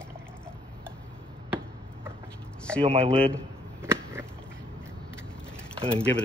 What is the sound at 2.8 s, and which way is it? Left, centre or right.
Speech, right.